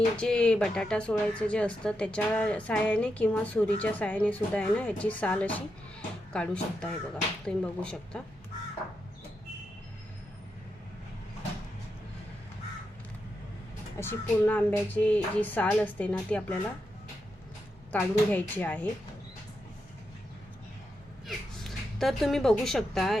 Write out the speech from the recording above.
जे बटाटा सोलायचं जे असतं त्याच्या साहाय्याने किंवा सुरीच्या साहाय्याने सुद्धा आहे ना ह्याची साल अशी काढू शकता. हे बघा, तुम्ही बघू शकता. अशी पूर्ण आंब्याची जी साल असते ना ती आपल्याला काढून घ्यायची आहे. तर तुम्ही बघू शकता.